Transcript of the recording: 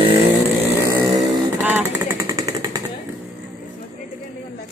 ആ.